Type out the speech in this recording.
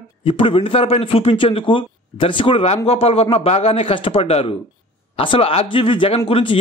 ఇప్పుడు వెండితెరపైన చూపించేందుకు దర్శకుడు రామ్ గోపాల్ వర్మ బాగానే కష్టపడ్డారు. అసలు ఆర్జీవీ జగన్ గురించి